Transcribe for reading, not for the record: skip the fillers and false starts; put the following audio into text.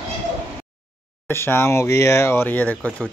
शाम हो गई है और ये देखो।